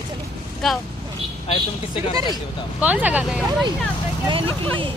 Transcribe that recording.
गाओ। अरे तुम किससे गाना चाहते हो बताओ? कौन सा गाना है? मैं निकली।